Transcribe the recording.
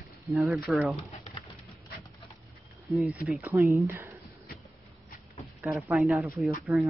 Another grill needs to be cleaned. Got to find out if we bring